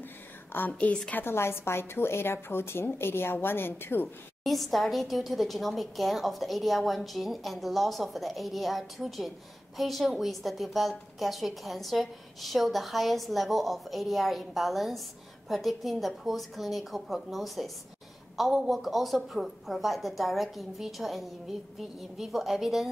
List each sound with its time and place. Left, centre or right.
0.5 s a woman's voice: left
4.4 s a woman's voice: centre